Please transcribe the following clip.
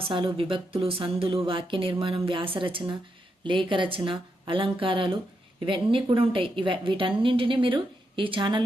విభక్తులు, సందులు, వాక్య నిర్మాణం, వ్యాసరచన, లేఖరచన, అలంకారాలు ఇవన్నీ కూడా ఉంటాయి. వీటన్నింటినీ మీరు ఈ ఛానల్.